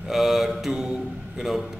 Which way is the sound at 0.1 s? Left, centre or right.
Centre.